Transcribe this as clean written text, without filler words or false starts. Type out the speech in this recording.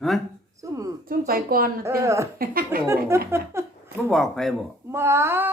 ฮะ ซุ่ม ซุ่มไปก่อนนะ เออ โอ้บ่บอกไผบ่ บ่